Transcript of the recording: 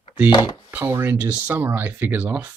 the Power Rangers Samurai figures off.